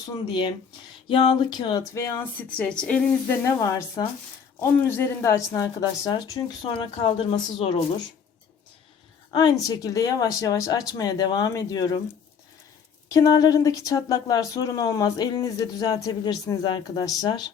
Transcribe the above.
Diye yağlı kağıt veya streç, elinizde ne varsa onun üzerinde açın arkadaşlar. Çünkü sonra kaldırması zor olur. Aynı şekilde yavaş yavaş açmaya devam ediyorum. Kenarlarındaki çatlaklar sorun olmaz. Elinizle düzeltebilirsiniz arkadaşlar.